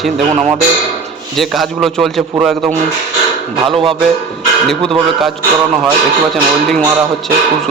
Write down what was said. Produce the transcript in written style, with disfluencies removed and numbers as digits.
দেখুন আমাদের যে কাজগুলো চলছে পুরো একদম ভালোভাবে নিখুঁতভাবে কাজ করানো হয়। দেখতে পাচ্ছেন ওয়েল্ডিং মারা হচ্ছে খুব।